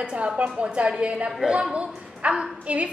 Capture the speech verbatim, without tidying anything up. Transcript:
ચા પણ પહોંચાડીએ અને બહુ આમ બહુ આમ એવી.